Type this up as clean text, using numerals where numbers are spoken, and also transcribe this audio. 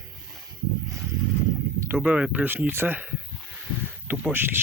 Tu były prysznice. Tu